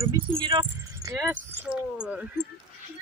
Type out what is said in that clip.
Bisini ro. Yes.